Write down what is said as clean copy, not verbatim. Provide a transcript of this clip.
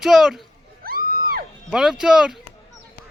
চোর, বরফ চোর।